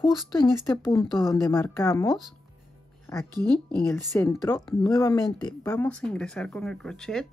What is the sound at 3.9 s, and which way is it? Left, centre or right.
Speech, centre.